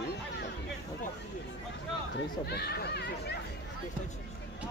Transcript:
3 sau 4?